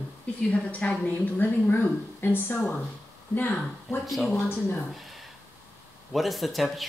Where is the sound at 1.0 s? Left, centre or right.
Left.